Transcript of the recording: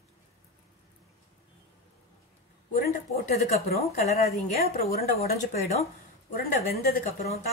உருண்டை போட்டதுக்கப்புறம் கலராதீங்க, அப்புறம் உருண்டை உடஞ்சி போயிடும். உருண்டை வெந்ததுக்கப்புறம்.